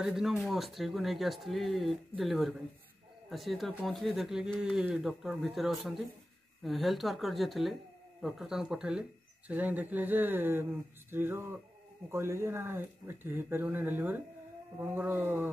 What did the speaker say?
ଦିନ ମୋ ସ୍ତ୍ରୀକୁ ନେଇକି ଆସିଥିଲି ଡେଲିଭରି ପାଇଁ। ଆସି ଯେତେବେଳେ ପହଞ୍ଚିଲି, ଦେଖିଲି କି ଡକ୍ଟର ଭିତରେ ଅଛନ୍ତି। ହେଲ୍ଥ ୱାର୍କର ଯିଏ ଥିଲେ ଡକ୍ଟର, ତାଙ୍କୁ ପଠାଇଲେ। ସେ ଯାଇ ଦେଖିଲେ ଯେ ସ୍ତ୍ରୀର, କହିଲେ ଯେ ନା, ଏଠି ହେଇପାରିବନି ଡେଲିଭରି ଆପଣଙ୍କର।